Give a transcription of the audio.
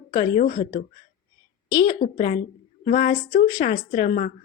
કર્યો હતો. એ ઉપરાંત વાસ્તુશાસ્ત્રમાં.